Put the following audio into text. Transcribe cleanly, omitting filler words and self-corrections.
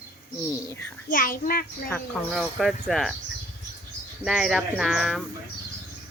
นี่ค่ะ ใหญ่มากเลย ผักของเราก็จะได้รับน้ำ